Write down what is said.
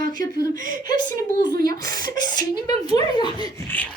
Şarkı yapıyordum. Hepsini bozdun ya. Seni ben var ya.